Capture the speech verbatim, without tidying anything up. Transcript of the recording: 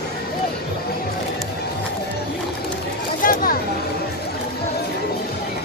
여자다.